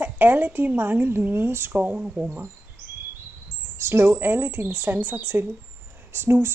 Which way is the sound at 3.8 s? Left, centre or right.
Right.